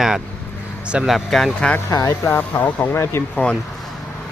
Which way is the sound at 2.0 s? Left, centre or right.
Left.